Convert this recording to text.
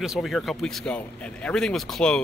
Just over here a couple weeks ago, and everything was closed.